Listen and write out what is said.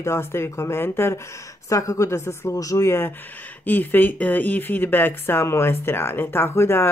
Da ostavi komentar, svakako da zaslužuje i feedback sa moje strane. Tako da.